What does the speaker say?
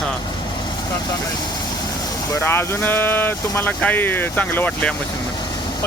हां. काढता नाही. बरं, अजून तुम्हाला काय चांगलं वाटलं या मशीनमध्ये?